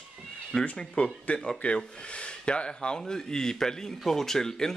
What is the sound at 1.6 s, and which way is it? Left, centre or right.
Speech, left.